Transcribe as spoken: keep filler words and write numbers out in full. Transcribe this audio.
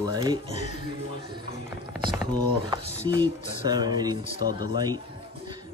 Light. It's cool seats. I already installed the light.